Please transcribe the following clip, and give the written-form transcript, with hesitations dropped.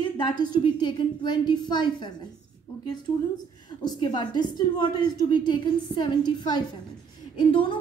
That is to be taken 25 ml. Okay students, उसके बाद distilled water is to be taken 75 ml। इन दोनों।